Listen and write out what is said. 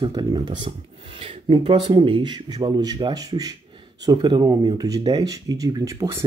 alimentação. No próximo mês, os valores gastos sofrerão um aumento de 10% e de 20%.